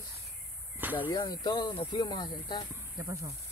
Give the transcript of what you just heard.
De avión y todo, nos fuimos a sentar. ¿Qué pasó?